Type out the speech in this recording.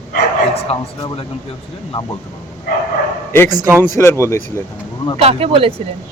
Ex councillor বলে একজন কেউ ছিলেন, নাম বলতে পারবো না। এক্স কাউন্সিলর বলেছিলেন? হ্যাঁ, ওনার কাকে বলেছিলেন?